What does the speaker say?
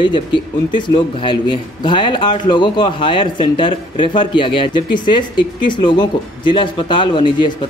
जबकि 29 लोग घायल हुए हैं। घायल 8 लोगों को higher centre refer किया गया, जबकि शेष 21 लोगों को जिला अस्पताल व निजी अस्पताल।